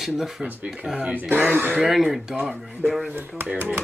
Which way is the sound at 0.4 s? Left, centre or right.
Right.